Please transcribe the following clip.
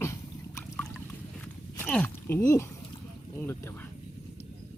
อู้ ลงลึกแต่ว่า